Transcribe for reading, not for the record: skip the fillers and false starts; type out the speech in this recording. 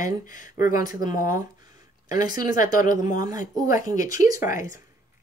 We were going to the mall. And as soon as I thought of the mall, I'm like, ooh, I can get cheese fries.